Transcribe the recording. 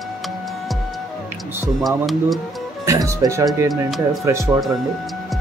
So మామందూర్ speciality ఏంటంటే fresh water అండి.